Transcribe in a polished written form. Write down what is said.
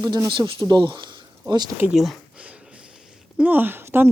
Буде носив стодолу. Ось таке діло. Ну, а там.